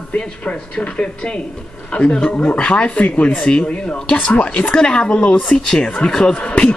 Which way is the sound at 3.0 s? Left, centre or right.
Left.